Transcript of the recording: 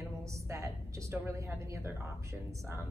Animals that just don't really have any other options.